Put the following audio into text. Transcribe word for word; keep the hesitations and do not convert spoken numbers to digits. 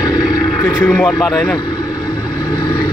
គឺឈឺមាត់បាត់ហើយហ្នឹង។